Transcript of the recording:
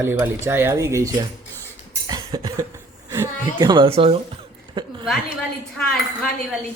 વાલી વાલી ચાય આવી ગઈ છે. કેમ હસો છો? વાલી વાલી છાશ, વાલી વાલી.